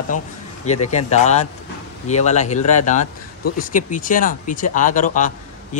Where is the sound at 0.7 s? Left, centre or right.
Centre.